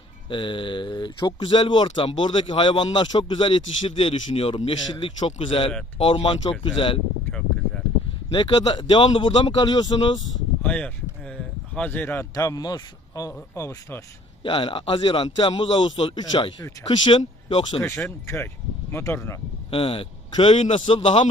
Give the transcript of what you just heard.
Çok güzel bir ortam. Buradaki hayvanlar çok güzel yetişir diye düşünüyorum. Yeşillik çok güzel, Evet, orman çok güzel. Çok güzel. Ne kadar devamlı burada mı kalıyorsunuz? Hayır. Haziran, Temmuz, Ağustos. Yani Haziran, Temmuz, Ağustos 3 ay. Evet, 3 ay. Kışın yoksunuz. Kışın köy. Mudurnu. He, köy nasıl? Daha mı